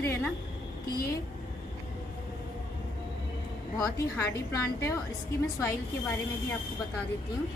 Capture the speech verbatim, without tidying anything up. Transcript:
रहे हैं ना कि ये बहुत ही हार्डी प्लांट है। और इसकी मैं सॉइल के बारे में भी आपको बता देती हूँ।